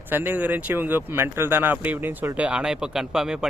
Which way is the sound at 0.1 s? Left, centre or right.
Right.